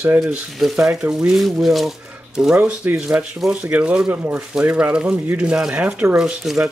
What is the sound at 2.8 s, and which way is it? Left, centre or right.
Speech, right.